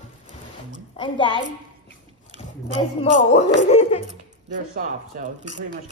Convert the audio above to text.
And Dad, there's more. They're soft, so you pretty much.